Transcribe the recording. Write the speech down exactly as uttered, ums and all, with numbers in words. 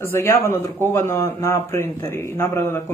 Заява надрукована на принтері і набрана на.